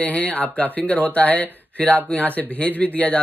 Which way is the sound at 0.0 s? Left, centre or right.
Left.